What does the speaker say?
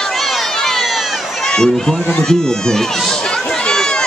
There's a flag on the field, folks.